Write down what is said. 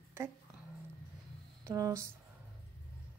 Tek. Terus.